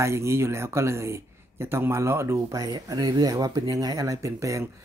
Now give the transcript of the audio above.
อย่างนี้อยู่แล้วก็เลยจะต้องมาเลาะดูไปเรื่อยๆว่าเป็นยังไงอะไรเปลี่ยนแปลง